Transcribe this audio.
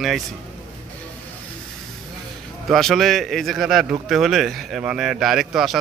আইছি। তো আসলে এই জায়গাটা ঢুকতে হলে মানে ডাইরেক্ট তো আসা।